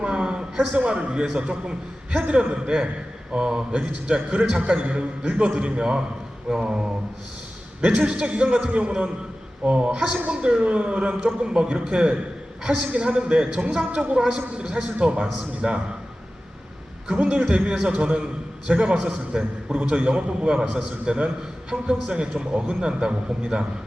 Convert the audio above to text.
활성화를 위해서 조금 해드렸는데 여기 진짜 글을 잠깐 읽어드리면 매출 실적 이관 같은 경우는 하신 분들은 조금 막 이렇게 하시긴 하는데 정상적으로 하신 분들이 사실 더 많습니다. 그분들을 대비해서 저는 제가 봤었을 때 그리고 저희 영업본부가 봤었을 때는 형평성에 좀 어긋난다고 봅니다.